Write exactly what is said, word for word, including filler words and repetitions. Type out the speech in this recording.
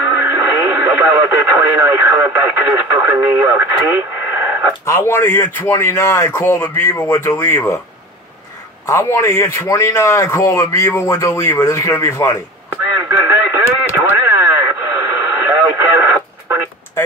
See? Bye-bye right there, twenty-nine, coming back to this Brooklyn, New York. See? I want to hear twenty-nine call the beaver with the lever. I want to hear twenty-nine call the beaver with the lever. This is going to be funny. Good day to you, twenty-nine. Hey, ten twenty.